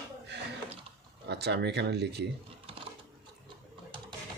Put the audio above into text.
আচ্ছা, আমি এখানে লিখি।